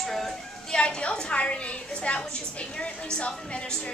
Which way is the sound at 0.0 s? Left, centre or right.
Centre.